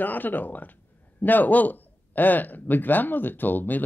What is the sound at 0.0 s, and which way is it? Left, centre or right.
Speech, left.